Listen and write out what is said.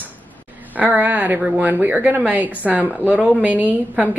All right, everyone, we are going to make some little mini pumpkin